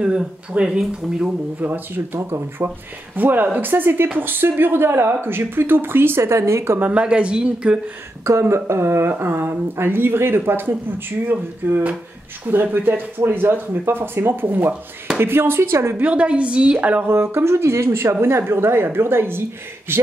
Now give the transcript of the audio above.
Pour Erin, pour Milo, bon, on verra si j'ai le temps encore une fois. Voilà, donc ça c'était pour ce Burda là que j'ai plutôt pris cette année comme un magazine que comme un livret de patron couture, vu que je coudrais peut-être pour les autres, mais pas forcément pour moi. Et puis ensuite, il y a le Burda Easy. Alors, comme je vous disais, je me suis abonnée à Burda et à Burda Easy.